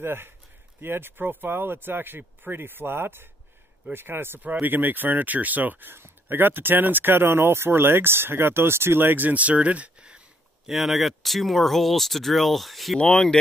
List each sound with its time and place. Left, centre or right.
0.0 s speech: right
4.6 s speech: right
10.7 s speech: centre
13.0 s speech: centre